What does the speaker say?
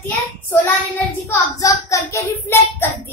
है? Solar energy को absorb करके रिफ्लेक्ट करती है।